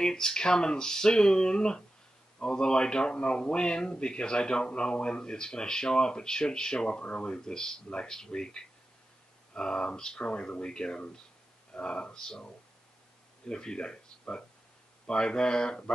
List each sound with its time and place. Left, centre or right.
0.0 s a man's voice: centre